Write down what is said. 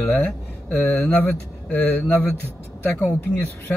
Nawet taką opinię słyszałem.